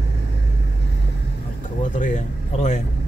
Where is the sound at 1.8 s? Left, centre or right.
Left.